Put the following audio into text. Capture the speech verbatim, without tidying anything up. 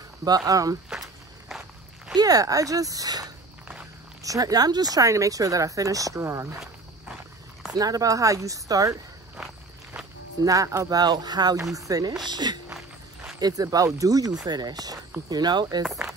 But, um, yeah, I just, I'm just trying to make sure that I finish strong. It's not about how you start. It's not about how you finish. It's about do you finish? You know, it's